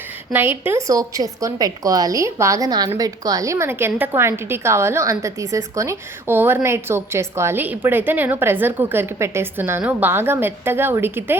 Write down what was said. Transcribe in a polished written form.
Night soak చేసుకొని పెట్టుకోవాలి, బాగా నానబెట్టుకోవాలి. మనకి ఎంత క్వాంటిటీ కావాలో అంత తీసేసుకొని over night soak చేసుకోవాలి. ఇప్పుడైతే నేను ప్రెషర్ కుక్కర్కి పెట్టేస్తున్నాను. బాగా మెత్తగా ఉడికితే.